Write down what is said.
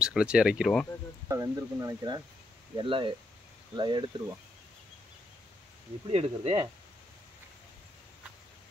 கழிச்சு இறக்கிடுவோம். வெந்திருக்கும்னு நினைக்கிறேன். எல்லாம் எல்லாம் எடுத்துருவோம். எப்படி எடுக்கிறது?